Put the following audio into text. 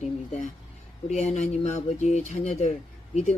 드립니다. 우리 하나님 아버지, 자녀들 믿음.